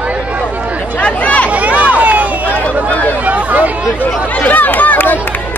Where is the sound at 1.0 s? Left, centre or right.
Left.